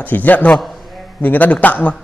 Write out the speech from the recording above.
Chỉ nhận thôi, vì người ta được tặng mà.